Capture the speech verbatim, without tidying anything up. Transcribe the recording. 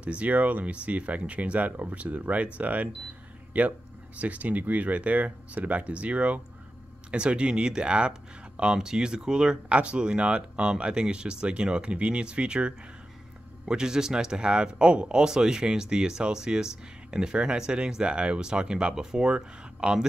To zero. Let me see if I can change that over to the right side. Yep, sixteen degrees right there. Set it back to zero. And so do you need the app um, to use the cooler? Absolutely not. Um, I think it's just like, you know, a convenience feature, which is just nice to have. Oh, also you change the Celsius and the Fahrenheit settings that I was talking about before. Um, this